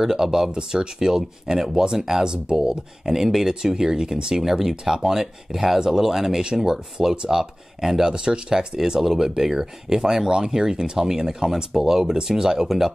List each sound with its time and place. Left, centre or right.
0.0 s speech: centre
0.5 s speech: right
0.9 s speech: centre
3.1 s speech: centre
3.8 s speech: right
4.4 s speech: centre
6.4 s speech: right
8.0 s speech: right